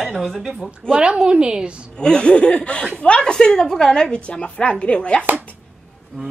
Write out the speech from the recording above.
Nahoze mbivuga. Waramunteje. Bagasenge ndavugana nawe biki amafaranga ire urayafite.